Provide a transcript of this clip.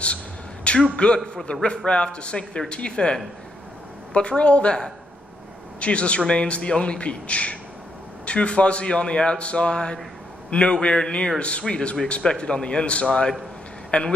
Too good for the riffraff to sink their teeth in. But for all that, Jesus remains the only peach. Too fuzzy on the outside, nowhere near as sweet as we expected on the inside, and